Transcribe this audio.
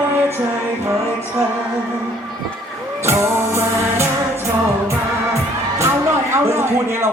ใจหายเธอ โทรมานะโทรมา เอาหน่อย เอาหน่อย เมื่อสักครู่นี้เรา